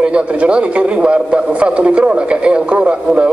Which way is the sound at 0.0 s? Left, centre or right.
Right.